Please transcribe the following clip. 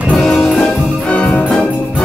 (no speech)